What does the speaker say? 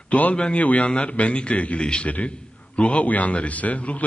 Doğal benliğe uyanlar benlikle ilgili işleri, ruha uyanlar ise ruhla